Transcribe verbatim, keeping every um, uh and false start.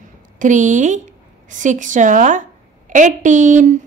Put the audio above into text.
Three six are eighteen.